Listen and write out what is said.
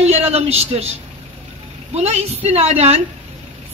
Yaralamıştır. Buna istinaden.